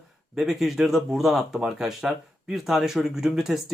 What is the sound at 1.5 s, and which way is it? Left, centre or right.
Speech, centre.